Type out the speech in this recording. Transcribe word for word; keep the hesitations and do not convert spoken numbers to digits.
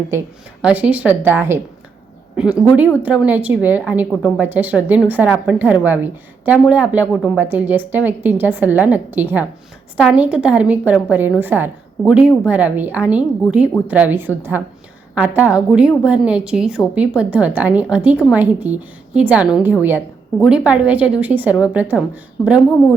आणते अशी श्रद्धा आहे. गुढी उतरवण्याची वेळ आणि कुटुंबाच्या श्रद्धेनुसार आपण ठरवावी. त्यामुळे आपल्या कुटुंबातील ज्येष्ठ व्यक्तींचा सल्ला नक्की घ्या. स्थानिक धार्मिक परंपरेनुसार गुढी उभारावी आणि गुढी उतरावीसुद्धा. आता गुढी उभारण्याची सोपी पद्धत आणि अधिक माहिती ही जाणून घेऊयात. गुढीपाडव्याच्या दिवशी सर्वप्रथम ब्रह्ममुहूर्त.